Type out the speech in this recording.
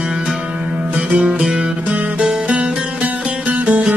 (no speech)